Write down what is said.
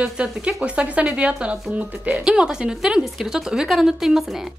ツヤって結構久々に出会ったなと思ってて、今私塗ってるんですけど、ちょっと上から塗ってみますね。